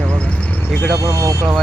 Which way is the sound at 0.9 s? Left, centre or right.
Right.